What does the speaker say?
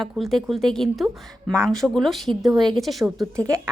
খুলতে খুলতে কিন্তু মাংসগুলো সিদ্ধ হয়ে গেছে 70 থেকে।